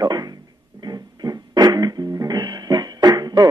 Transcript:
Oh.